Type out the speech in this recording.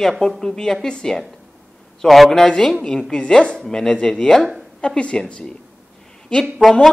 Effort to be efficient. So organizing increases managerial efficiency. It promotes